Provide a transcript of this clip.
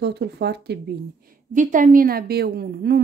Totul foarte bine. Vitamina B1 nu.